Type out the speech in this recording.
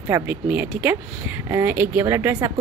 Fabric में है, ठीक है। एक ये वाला ड्रेस आपको।